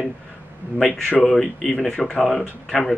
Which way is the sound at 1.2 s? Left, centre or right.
Centre.